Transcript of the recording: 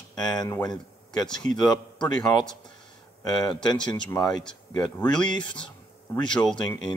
and when it gets heated up pretty hot, tensions might get relieved, resulting in